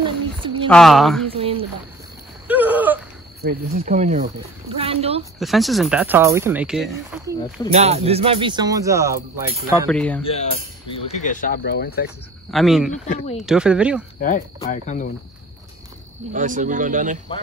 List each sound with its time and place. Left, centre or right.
0.0 s a sound: centre
0.7 s speech: centre
1.3 s speech: centre
2.4 s a sound: centre
3.4 s speech: right
5.4 s speech: centre
7.7 s speech: centre
9.8 s speech: centre
10.2 s speech: centre
12.4 s speech: centre
13.0 s speech: left
13.4 s speech: centre
14.2 s speech: left
16.3 s speech: right